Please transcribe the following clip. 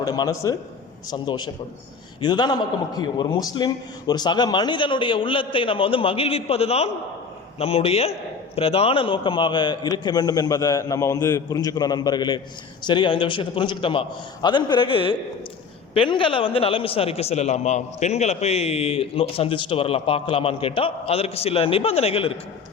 அவருடைய மனசு சந்தோஷப்படும். இதுதான் நமக்கு முக்கியம். ஒரு முஸ்லிம், ஒரு சக மனிதனுடைய உள்ளத்தை நம்ம வந்து மகிழ்விப்பதுதான் நம்முடைய பிரதான நோக்கமாக இருக்க வேண்டும் என்பதை நம்ம வந்து புரிஞ்சுக்கணும் நண்பர்களே. சரியா? இந்த விஷயத்தை புரிஞ்சுக்கிட்டோமா? அதன் பிறகு பெண்களை வந்து நலம் விசாரிக்க செல்லலாமா, பெண்களை போய் சந்திச்சுட்டு வரலாம், பார்க்கலாமான்னு கேட்டால் அதற்கு சில நிபந்தனைகள் இருக்கு.